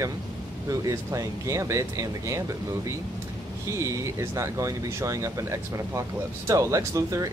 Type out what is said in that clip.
Who is playing Gambit in the Gambit movie, he is not going to be showing up in X-Men Apocalypse. So Lex Luthor